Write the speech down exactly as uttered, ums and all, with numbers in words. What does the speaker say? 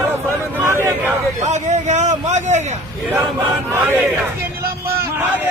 मागे घ्या, मागे घ्या. निलंबन.